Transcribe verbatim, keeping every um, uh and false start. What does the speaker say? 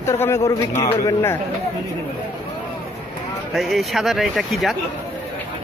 তোর কমে গরু বিক্রি করবেন না? তাই এই সাদাটা এটা কি জাত?